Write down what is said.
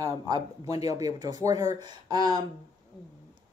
One day I'll be able to afford her.